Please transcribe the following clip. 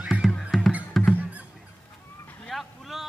या फुलं.